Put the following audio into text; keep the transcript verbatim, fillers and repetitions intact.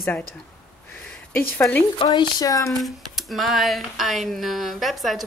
Seite. Ich verlinke euch ähm, mal eine Webseite.